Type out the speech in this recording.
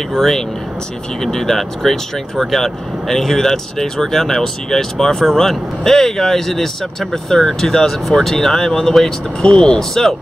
Ring. See if you can do that. It's a great strength workout. Anywho, that's today's workout, and I will see you guys tomorrow for a run. Hey guys, it is September 3rd, 2014. I am on the way to the pool. So,